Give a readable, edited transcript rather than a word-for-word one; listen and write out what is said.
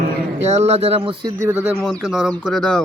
ইয়া আল্লাহ, যারা মসজিদ দিবে তাদের মনকে নরম করে দাও।